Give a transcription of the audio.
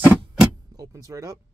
Opens right up.